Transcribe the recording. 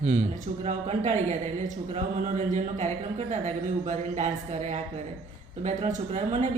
અને છોકરાઓ કંટાળી ગયા હતા, એટલે છોકરાઓ મનોરંજનનો કાર્યક્રમ કરતા હતા કે ભાઈ ઊભા રહીને ડાન્સ કરે, આ કરે. તો બે ત્રણ છોકરાઓ મને બી.